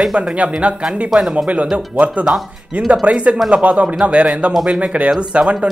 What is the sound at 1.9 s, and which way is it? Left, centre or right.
Speech, right.